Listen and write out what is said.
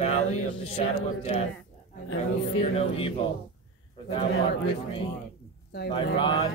Valley of the shadow of death, I will fear no evil, for thou art with me. Thy rod.